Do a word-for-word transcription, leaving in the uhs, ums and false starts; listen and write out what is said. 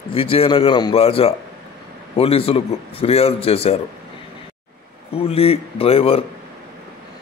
విజయనగరం రాజా పోలీసులకు ఫిర్యాదు చేశారు. కూలీ డ్రైవర్.